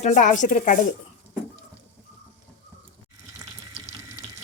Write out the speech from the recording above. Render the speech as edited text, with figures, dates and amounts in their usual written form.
ആവശ്യത്തിന് കടുക്.